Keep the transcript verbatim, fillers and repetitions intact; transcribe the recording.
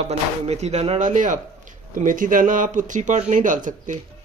बना रहे हो, मेथी दाना डाले आप, तो मेथी दाना आप थ्री पार्ट नहीं डाल सकते।